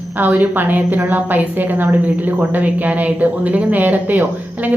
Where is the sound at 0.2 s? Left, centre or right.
Right.